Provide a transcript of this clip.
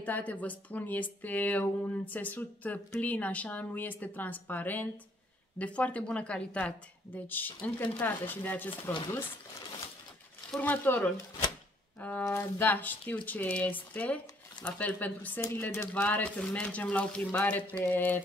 Vă spun, este un țesut plin, așa, nu este transparent, de foarte bună calitate. Deci, încântată și de acest produs. Următorul. Da, știu ce este. La fel pentru serile de vară, când mergem la o plimbare pe